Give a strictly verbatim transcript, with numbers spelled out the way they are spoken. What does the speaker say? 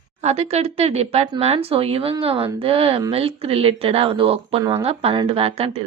அதுக்கடுத்து department. So இவங்க வந்து மில்க் ரிலேட்டடாக வந்து ஒர்க் பண்ணுவாங்க. பன்னெண்டு வேக்கண்ட்.